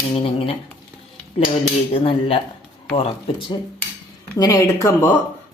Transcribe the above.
ഇങ്ങനെ ഇങ്ങനെ ലെവൽ ചെയ്ത് നല്ല ഉറപ്പിച്ച് ഇങ്ങനെ എടുക്കുമ്പോൾ.